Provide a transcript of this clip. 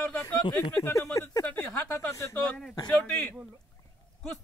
जातो, एकमेकांना मदतीसाठी हात हातात देतो. शेवटी.